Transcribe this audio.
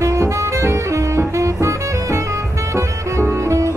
(no speech)